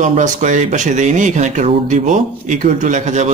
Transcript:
আমরা স্কোয়ার এই পাশে দেইনি, এখানে একটা রুট দিব, ইকুয়াল টু লেখা যাবে।